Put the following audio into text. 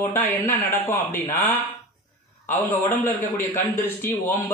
போட்டால் என்ன நடக்கும் அப்படின்னா, அவங்க உடம்புல இருக்கக்கூடிய கண் திருஷ்டி, ஓம்ப.